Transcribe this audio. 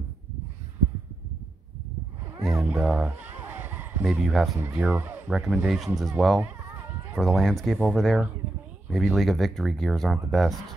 And maybe you have some gear recommendations as well for the landscape over there. Maybe League of Victory gears aren't the best.